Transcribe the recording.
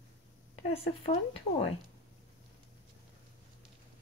That's a fun toy.